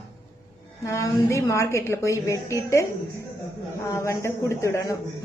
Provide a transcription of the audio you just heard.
நான் வந்து மார்க்கெட்டில் போய் வெட்டிட்டு வந்துட்டு கொடுத்துடணும்.